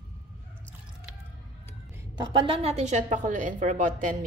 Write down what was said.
Takpan lang natin siya at pakuluin for about 10